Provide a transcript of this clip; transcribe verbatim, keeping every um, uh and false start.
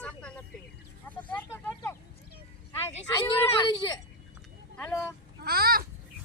હા તો પહેરતો પહેરતો. હા, જેસીબી વાળા. હાલો. હા.